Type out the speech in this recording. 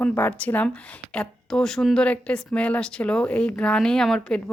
বাড়ছিলাম এত সুন্দর একটা স্মেল আসছিল, এই ঘ্রাণেই আমার পেট।